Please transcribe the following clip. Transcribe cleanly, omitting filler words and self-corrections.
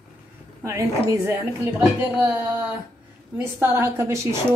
عينك ميزانك، اللي بغى يدير مسطرة هكا باش يشوف.